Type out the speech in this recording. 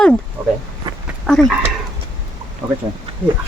Okay. Aray. Okay, sir.